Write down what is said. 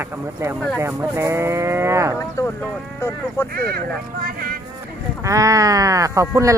ก็หมดแล้ว หมดแล้ว หมดแล้ว มันต้นโลด ต้นคือคนซื้อนี่แหละ ขอบคุณห